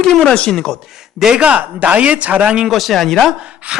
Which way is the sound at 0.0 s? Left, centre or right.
Centre.